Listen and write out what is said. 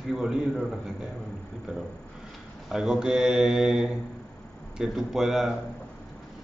Escribo libros, no sé qué, bueno, sí, pero algo que tú puedas.